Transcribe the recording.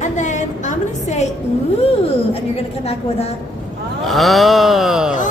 And then I'm going to say, ooh, and you're going to come back with a ah.